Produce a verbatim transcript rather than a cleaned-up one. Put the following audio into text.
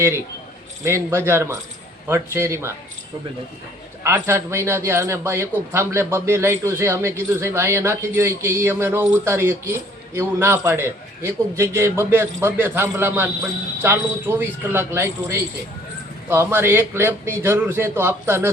શેરી મેઇન બજારમાં ભટ્ટ શેરીમાં આઠ આઠ મહિનાથી અને બ- એક થાંભલે બબે લાઇટો છે. અમે કીધું, સાહેબ, અહીંયા નાખી દો, કે એ અમે ન ઉતારી શકીએ, એવું ના પાડે. એક જગ્યાએ બબે બબે થાંભલામાં બ- ચાલુ ચોવીસ કલાક લાઇટો રહી છે, તો અમારે એક લેમ્પની જરૂર છે તો આપતા નથી.